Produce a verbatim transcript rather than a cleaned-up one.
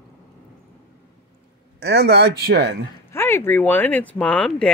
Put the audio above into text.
And action. Hi everyone, it's Mom, Dad.